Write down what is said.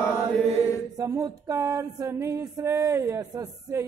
समुत्कर्ष निःश्रेयसस्य।